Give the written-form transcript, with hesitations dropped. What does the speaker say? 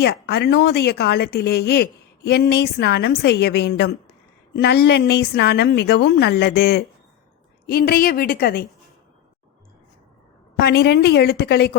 அருணோதய காலத்திலேயே எண்ணெய் ஸ்நானம் செய்ய வேண்டும். நல்லெண்ணெய் ஸ்நானம் மிகவும் நல்லது. இன்றைய விடுகதை. 12 எழுத்துக்களை.